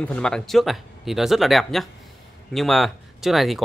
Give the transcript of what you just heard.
Phần mặt đằng trước này thì nó rất là đẹp nhá. Nhưng mà trước này thì có.